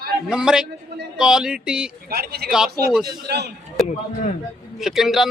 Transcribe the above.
Number 1 quality कापूस. शेतकरी मित्रांनो.